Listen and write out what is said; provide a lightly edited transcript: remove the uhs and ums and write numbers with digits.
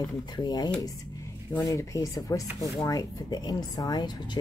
3/8. You will need a piece of Whisper White for the inside, which